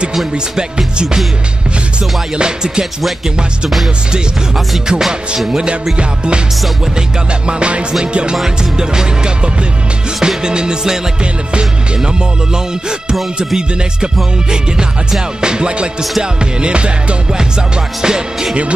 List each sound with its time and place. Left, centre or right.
2.3 s music: right
2.8 s speech: centre
5.9 s music: right
7.4 s music: right
14.5 s music: right
17.3 s music: right